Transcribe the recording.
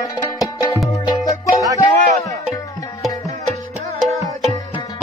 (no speech)